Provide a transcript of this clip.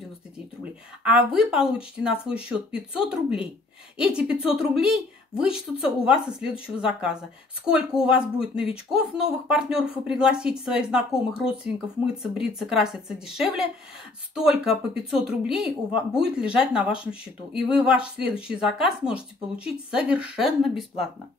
99 рублей. А вы получите на свой счет 500 рублей. Эти 500 рублей вычтутся у вас из следующего заказа. Сколько у вас будет новичков, новых партнеров вы пригласите своих знакомых, родственников мыться, бриться, краситься дешевле, столько по 500 рублей у вас будет лежать на вашем счету. И вы ваш следующий заказ можете получить совершенно бесплатно.